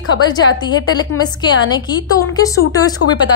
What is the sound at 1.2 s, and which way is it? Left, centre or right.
A woman's voice, centre.